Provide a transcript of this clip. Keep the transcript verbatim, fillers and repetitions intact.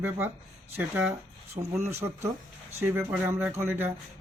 ব্যাপার সেটা সম্পূর্ণ সত্য। সেই ব্যাপারে আমরা এখন এটা।